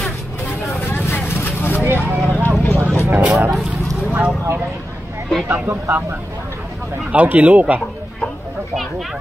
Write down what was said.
ครับ ตำส้มตำอ่ะ เอากี่ลูกอ่ะ สองลูก.